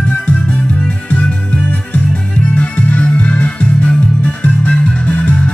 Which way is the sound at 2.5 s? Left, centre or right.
Left.